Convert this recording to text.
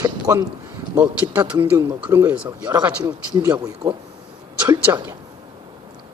채권, 뭐 기타 등등 뭐 그런 거에서 여러 가지로 준비하고 있고 철저하게.